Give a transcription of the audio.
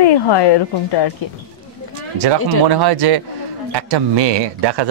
হয় এরকমটা আর কি। যেরকম মনে হয় যে একটা মেয়ে দেখা।